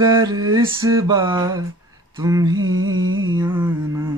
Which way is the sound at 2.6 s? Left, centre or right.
Right.